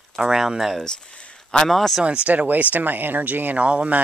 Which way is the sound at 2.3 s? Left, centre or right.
Right.